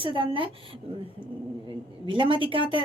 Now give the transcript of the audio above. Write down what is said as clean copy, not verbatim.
തന്നെ വിലമതിക്കാത്ത.